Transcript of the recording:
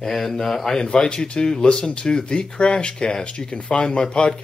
And I invite you to listen to The Crashcast. You can find my podcast.